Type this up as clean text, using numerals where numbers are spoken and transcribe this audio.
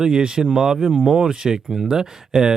Yeşil, mavi, mor şeklinde.